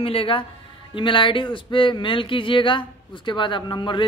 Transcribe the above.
मिलेगा email ID, उस पर मेल कीजिएगा, उसके बाद आप नंबर ले।